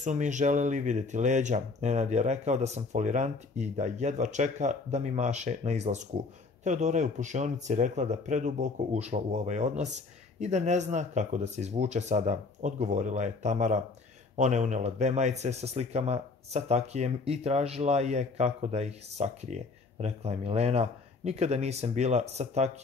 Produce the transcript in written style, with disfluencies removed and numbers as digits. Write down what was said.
Su mi želeli videti leđa. Nenad je rekao da sam folirant i da jedva čeka da mi maše na izlasku. Teodora je u pušionici rekla da preduboko ušla u ovaj odnos i da ne zna kako da se izvuče sada, odgovorila je Tamara. Ona je unela dve majice sa slikama sa Takijem i tražila je kako da ih sakrije. Rekla je Milena, nikada nisam bila sa Takijem.